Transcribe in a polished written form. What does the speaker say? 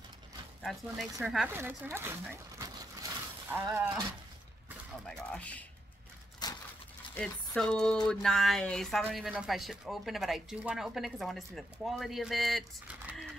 That's what makes her happy. It makes her happy, right? Oh my gosh. It's so nice. I don't even know if I should open it, but I do want to open it because I want to see the quality of it.